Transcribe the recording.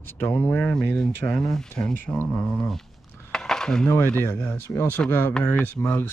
Stoneware made in China, Tenshan, I don't know. I have no idea, guys. We also got various mugs